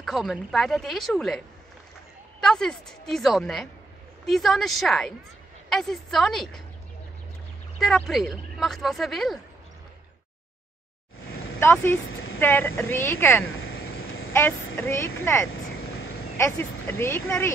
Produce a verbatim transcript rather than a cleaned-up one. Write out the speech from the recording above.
Willkommen bei der D-Schule. Das ist die Sonne. Die Sonne scheint. Es ist sonnig. Der April macht, was er will. Das ist der Regen. Es regnet. Es ist regnerisch.